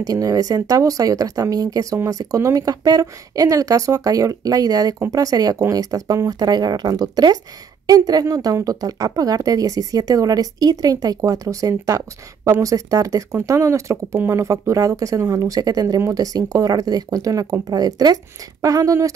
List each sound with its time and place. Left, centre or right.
0.0 s a woman's voice: right
16.0 s a woman's voice: right